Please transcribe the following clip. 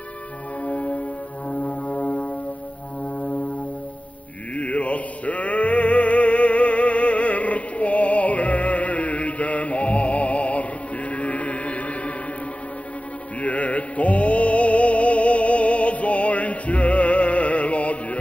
Il serto a lei de martiri, pietoso in cielo.